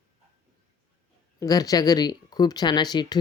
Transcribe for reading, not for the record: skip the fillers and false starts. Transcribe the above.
घरच्या घरी खूप छान अशी.